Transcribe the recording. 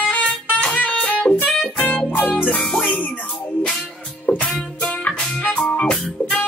The Queen.